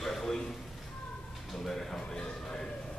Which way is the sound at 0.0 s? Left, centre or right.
Centre.